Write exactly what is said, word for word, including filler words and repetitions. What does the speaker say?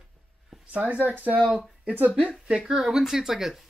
Size X L, it's a bit thicker. I wouldn't say it's like a